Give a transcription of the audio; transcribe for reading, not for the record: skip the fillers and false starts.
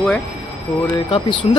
है और काफ़ी सुंदर।